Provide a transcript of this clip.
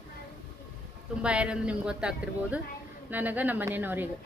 ತುಂಬ ಯಾರಂದ್ರೆ ನಿಮ್ಗೆ ಗೊತ್ತಾಗ್ತಿರ್ಬೋದು, ನನಗೆ ನಮ್ಮ ಮನೆಯವ್ರಿಗೆ.